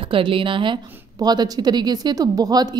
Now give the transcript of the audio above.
कर लेना है बहुत अच्छी तरीके से। तो बहुत